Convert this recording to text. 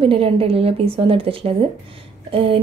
പിന്നെ 2 എള്ളിലെ പീസുമാണ് എടുത്തിട്ടുള്ളത്.